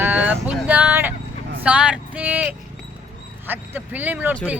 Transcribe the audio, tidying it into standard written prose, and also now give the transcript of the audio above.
ಪುಂಜಾಣ್, Sarathi, 10 film ನೋಡ್ತೀನಿ.